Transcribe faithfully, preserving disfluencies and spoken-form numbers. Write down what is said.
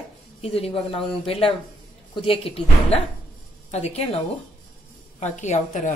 ಇದು ಇವಾಗ ನಾವು ಬೆಲ್ಲ ಕುದಿಯೋಕೆ ಇಟ್ಟಿದ್ದೀವಲ್ಲ, ಅದಕ್ಕೆ ನಾವು ಹಾಕಿ ಯಾವ ಥರ.